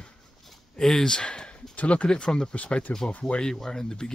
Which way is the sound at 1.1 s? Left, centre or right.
Left.